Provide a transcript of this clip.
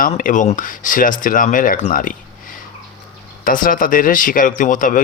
এবং শিলাস্ত্রী নামের এক নারী। তাছাড়া তাদের স্বীকারোক্তি মোতাবেক।